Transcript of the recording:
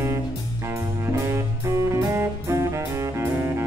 (no speech)